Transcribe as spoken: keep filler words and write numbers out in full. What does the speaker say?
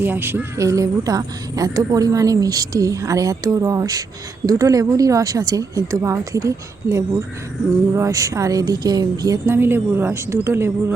আসি। এই লেবুটা এত পরিমাণে মিষ্টি আর এত রস, দুটো লেবুরই রস আছে, কিন্তু বাউথিরি লেবুর রস আর এদিকে ভিয়েতনামি লেবুর রস, দুটো লেবুর।